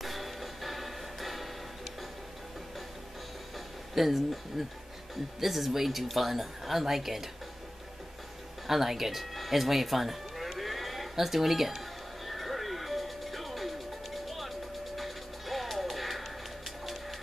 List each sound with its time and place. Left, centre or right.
0.0 s music: centre
3.5 s a woman's voice: centre
8.6 s speech: centre
10.6 s a sound: centre
12.3 s music: centre